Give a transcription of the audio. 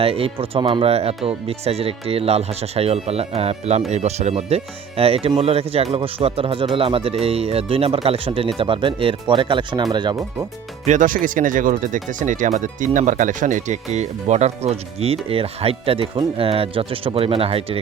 এই প্রথম আমরা এত বিগ সাইজের একটি লাল হাসা সাইওয়াল পেলাম এই বছরের মধ্যে। এটি মূল্য রেখেছি 1,74,000 হলে আমাদের এই 2 নম্বর কালেকশনটি নিতে পারবেন। এর পরে কালেকশনে আমরা যাব। প্রিয় দর্শক, স্ক্রিনে যে গরুটি দেখতেছেন এটি আমাদের 3 নম্বর কালেকশন। এটি একটি বর্ডার ক্রস গির। এর হাইটটা দেখুন, যথেষ্ট পরিমাণে হাইটের।